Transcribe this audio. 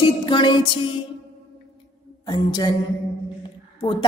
ગણે છે. અંજન. પોતા.